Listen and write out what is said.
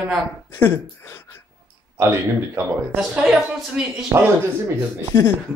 Merken. Ali, nimm die Kamera jetzt. Das Feuer funktioniert nicht mehr. Hallo, interessiert mich jetzt nicht.